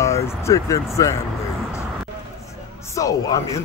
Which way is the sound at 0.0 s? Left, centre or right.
Centre.